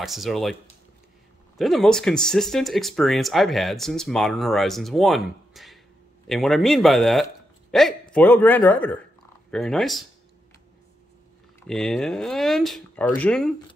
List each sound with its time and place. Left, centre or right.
0.0 s speech: centre
1.6 s a man's voice: centre
11.6 s speech: centre